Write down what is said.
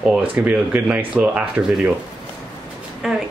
Oh, it's going to be a good, nice little after video. I'm